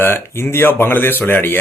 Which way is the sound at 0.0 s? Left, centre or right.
Left.